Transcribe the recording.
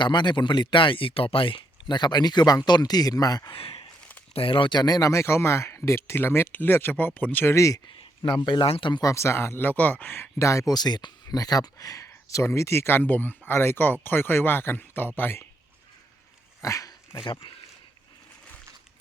สามารถให้ผลผลิตได้อีกต่อไปนะครับ อันนี้คือบางต้นที่เห็นมา แต่เราจะแนะนำให้เขามาเด็ดทีละเม็ดเลือกเฉพาะผลเชอรี่นำไปล้างทำความสะอาด แล้วก็ dry process นะครับ ส่วนวิธีการบ่มอะไรก็ค่อยๆว่ากันต่อไป อ่ะนะครับ